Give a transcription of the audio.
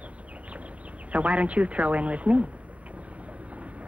So why don't you throw in with me?